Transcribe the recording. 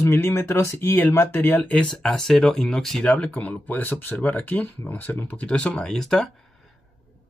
Milímetros y el material es acero inoxidable, como lo puedes observar aquí. Vamos a hacer un poquito de zoom, ahí está.